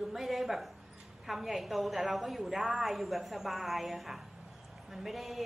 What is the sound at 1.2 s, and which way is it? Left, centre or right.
Speech, centre.